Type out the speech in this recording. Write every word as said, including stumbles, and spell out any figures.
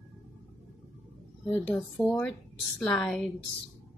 The fourth slides.